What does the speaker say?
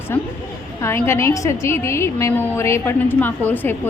ఇంకా నెక్స్ట్ వచ్చి ఇది మేము రేపటి నుంచి మా కోర్స్ అయిపోతుంది.